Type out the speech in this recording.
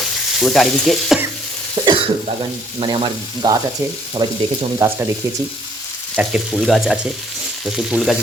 পুরো চারিদিকে বাগান, মানে আমার গাছ আছে, সবাই তো দেখেছো, আমি গাছটা দেখিয়েছি, 4টে ফুল গাছ আছে। তো সেই ফুল গাছ।